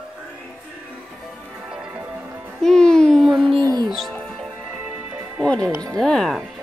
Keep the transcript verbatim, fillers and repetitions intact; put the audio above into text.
Hmm, one of these. What is that?